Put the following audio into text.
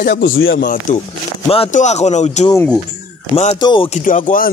Acha kuzuia Mato. Mato ako na uchungu. Mato kitu ya kwanza.